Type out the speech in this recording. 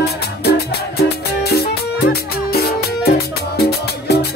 (no speech)